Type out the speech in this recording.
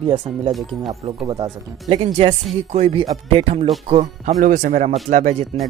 भी ऐसा मिला जो कि मैं आप लोग को बता सकूं। लेकिन जैसे ही कोई भी अपडेट हम लोगों से मेरा मतलब है जितने।